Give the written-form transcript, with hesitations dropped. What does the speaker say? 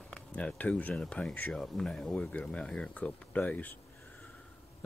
Now, two's in the paint shop now. We'll get them out here in a couple of days.